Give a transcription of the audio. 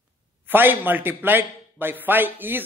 5 multiplied by 5 is